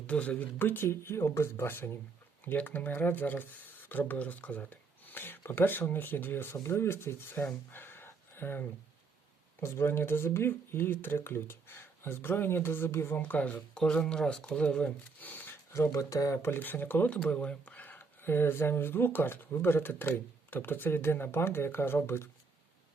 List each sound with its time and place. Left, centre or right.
0.1 s speech: centre
7.7 s a sound: left
9.6 s speech: left
15.7 s speech: left
16.4 s speech: left
17.2 s speech: centre; by 22.3 s left